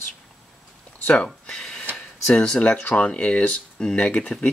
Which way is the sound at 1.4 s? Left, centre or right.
Centre.